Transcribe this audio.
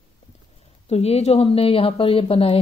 तो ये जो हमने यहाँ पर ये बनाए।